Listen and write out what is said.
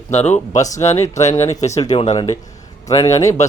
చెప్తున్నారు. బస్ కానీ ట్రైన్ కానీ ఫెసిలిటీ ఉండాలండి. ట్రైన్ కానీ బస్.